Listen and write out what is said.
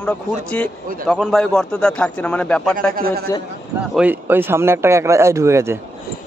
আমরা খুঁড়ছি তখন ভাই গর্তটা থাকছে না, মানে ব্যাপারটা কি হচ্ছে, ওই সামনে একটা কাঁকড়া ঢুকে গেছে।